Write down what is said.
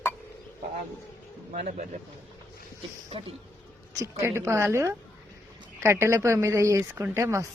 పాలు, మన బర్రె పాలు, చిక్కటి. చిక్కటి పాలు కట్టెల పొయ్యి మీద చేసుకుంటే మస్తు.